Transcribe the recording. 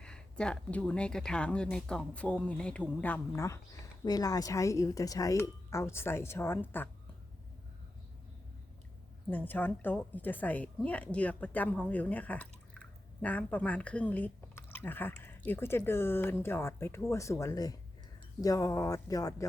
จะอยู่ในกระถางอยู่ในกล่องโฟมอยู่ในถุงดำเนาะเวลาใช้อิ๋วจะใช้เอาใส่ช้อนตัก1ช้อนโต๊ะอิ๋วจะใส่เนี่ยเหยือกประจำของอิ๋วเนี่ยค่ะ น้ำประมาณครึ่งลิตรนะคะอิ๋วก็จะเดินหยอดไปทั่วสวนเลย หยอดหยอดหยอด